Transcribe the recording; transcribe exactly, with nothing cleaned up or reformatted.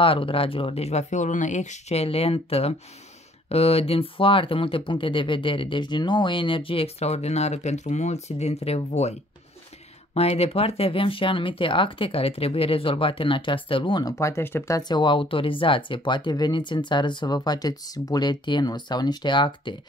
Dragilor. Deci va fi o lună excelentă din foarte multe puncte de vedere. Deci, din nou, o energie extraordinară pentru mulți dintre voi. Mai departe avem și anumite acte care trebuie rezolvate în această lună. Poate așteptați o autorizație, poate veniți în țară să vă faceți buletinul sau niște acte.